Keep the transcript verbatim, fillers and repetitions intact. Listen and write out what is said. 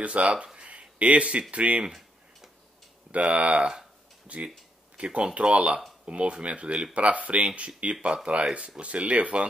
Esse trim da, de, que controla o movimento dele para frente e para trás, você levanta.